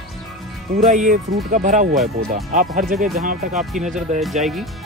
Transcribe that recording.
पूरा ये फ्रूट का भरा हुआ है पौधा। आप हर जगह जहाँ तक आपकी नज़र जाएगी।